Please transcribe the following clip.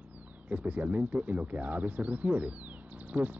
especialmente en lo que a aves se refiere, pues